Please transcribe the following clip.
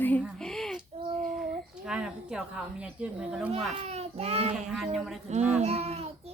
กายน่ะไปเกี่ยวข้าวเมียจื้นเพิ่นก็ลงวัด แม่ ทำงานยังบ่ได้ขึ้นมา